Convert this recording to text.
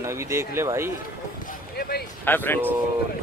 भी देख ले भाई। Hi friends.